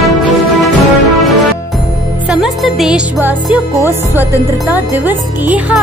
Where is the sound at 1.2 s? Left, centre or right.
Centre.